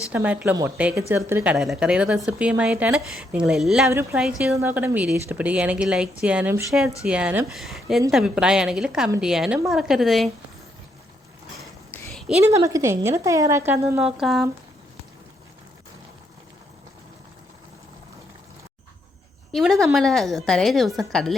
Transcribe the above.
ഇഷ്ടമായിട്ടുള്ള മുട്ടയൊക്കെ ചേർത്തൊരു കടലക്കറിയുടെ റെസിപ്പിയുമായിട്ടാണ്. നിങ്ങളെല്ലാവരും ട്രൈ ചെയ്ത് നോക്കണം. വീഡിയോ ഇഷ്ടപ്പെടുകയാണെങ്കിൽ ലൈക്ക് ചെയ്യാനും ഷെയർ ചെയ്യാനും എന്തഭിപ്രായമാണെങ്കിലും കമൻറ്റ് ചെയ്യാനും മറക്കരുതേ. ഇനി നമുക്കിത് എങ്ങനെ തയ്യാറാക്കാമെന്ന് നോക്കാം. ഇവിടെ നമ്മൾ തലേ ദിവസം കടല